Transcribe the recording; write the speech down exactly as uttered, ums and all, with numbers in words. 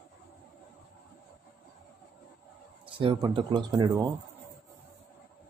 Save பண்ணிட்டு close பண்ணிவிடுவோம்.